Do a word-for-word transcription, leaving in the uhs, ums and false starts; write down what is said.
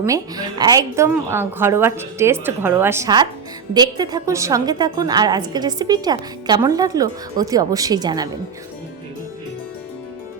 একদম ঘরোয়া টেস্ট, ঘরোয়া স্বাদ। দেখতে থাকুন, সঙ্গে থাকুন। আর আজকের রেসিপিটা কেমন লাগলো অতি অবশ্যই জানাবেন।